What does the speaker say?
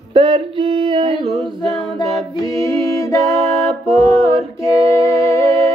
Perdi a ilusão da vida porque.